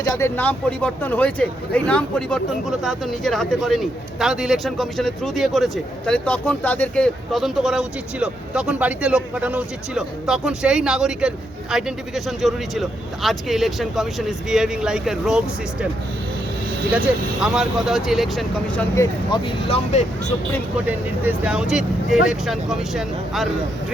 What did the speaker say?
যাদের নাম পরিবর্তন হয়েছে, এই নাম পরিবর্তনগুলো তারা তো নিজের হাতে করেনি, তারা তো ইলেকশন কমিশনের থ্রু দিয়ে করেছে। তাহলে তখন তাদেরকে তদন্ত করা উচিত ছিল, তখন বাড়িতে লোক পাঠানো উচিত ছিল, তখন সেই নাগরিকের আইডেন্টিফিকেশন জরুরি ছিল। আজকে Election Commission is behaving like a rogue system. ঠিক আছে, আমার কথা হচ্ছে ইলেকশন কমিশনকে অবিলম্বে সুপ্রিম কোর্টের নির্দেশ দেওয়া উচিত যে ইলেকশন কমিশন আর।